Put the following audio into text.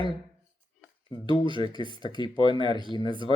Дуже якийсь такий по енергії.